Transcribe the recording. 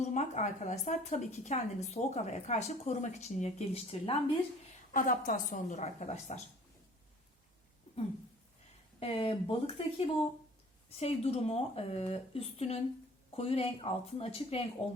Durmak arkadaşlar tabii ki kendini soğuk havaya karşı korumak için geliştirilen bir adaptasyondur arkadaşlar. Balıktaki bu şey durumu, üstünün koyu renk, altının açık renk olması.